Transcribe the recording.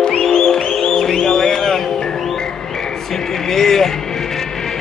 Isso aí, galera. 5:30.